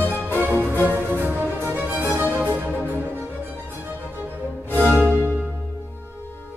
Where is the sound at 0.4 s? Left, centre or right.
Right.